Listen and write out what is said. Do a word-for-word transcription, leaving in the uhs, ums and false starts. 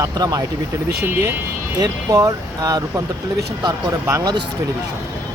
যাত্রা মাই TV television দিয়ে, এরপর রূপান্তর টেলিভিশন, তারপরে বাংলাদেশ টেলিভিশন।